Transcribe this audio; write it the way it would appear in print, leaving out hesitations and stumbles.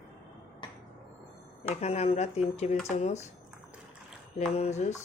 এখানে আমরা 3 টেবিল চামচ লেমন জুস।